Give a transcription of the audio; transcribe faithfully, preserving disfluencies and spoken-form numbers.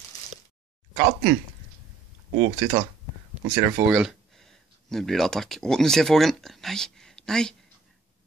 Katten! Åh, titta. Hon ser en fågel. Nu blir det attack. Åh, nu ser jag fågeln. Nej, nej.